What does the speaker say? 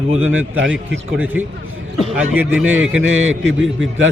উদ্বোধনের তারিখ ঠিক করেছি। আজকের দিনে এখানে একটি বৃদ্ধা।